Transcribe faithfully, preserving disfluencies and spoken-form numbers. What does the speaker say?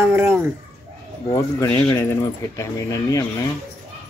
राम राम। बहुत घने घने दिन में फेटा है मेरी नानी हमने।